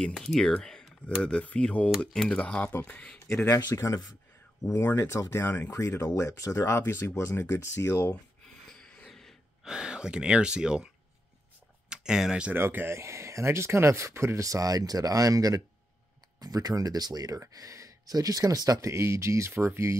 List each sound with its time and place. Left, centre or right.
0.0 s speech: centre
0.6 s computer keyboard: centre
1.2 s speech: centre
2.7 s speech: left
3.4 s speech: left
4.6 s speech: left
8.7 s a sound: centre
9.7 s speech: centre
11.9 s speech: centre
12.5 s speech: right
16.3 s speech: right
17.5 s speech: right
18.9 s speech: right